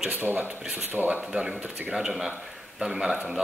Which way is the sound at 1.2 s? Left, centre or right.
Centre.